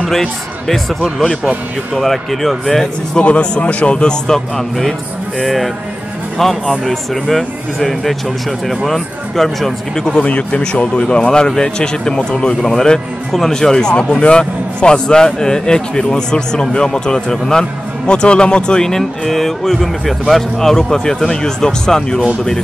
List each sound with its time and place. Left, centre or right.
0.1 s speech: centre
2.0 s speech: centre
3.2 s speech: left; by 10.1 s centre
10.2 s speech: left